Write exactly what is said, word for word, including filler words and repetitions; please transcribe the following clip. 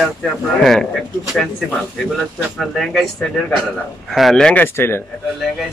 হ্যাঁ। একটু ফ্যান্সি মাল, এগুলো হচ্ছে আপনার লেহেঙ্গা স্টাইলের গারারা। হ্যাঁ, লেহেঙ্গা স্টাইলের। এটা লেহেঙ্গা।